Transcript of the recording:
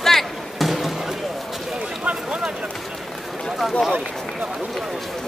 Start.